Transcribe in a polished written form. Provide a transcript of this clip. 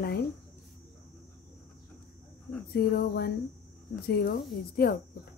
Line 0 1 0 is the output.